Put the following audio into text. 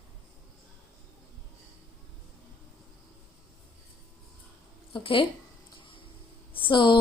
Okay, so